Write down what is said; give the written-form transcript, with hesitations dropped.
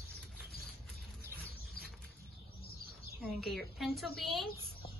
You're gonna get your pinto beans.